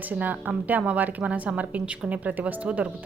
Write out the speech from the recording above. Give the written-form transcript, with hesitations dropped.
అంటే అమ్మవారికి మనం సమర్పించుకునే ప్రతి వస్తువు దొరుకుతుంది.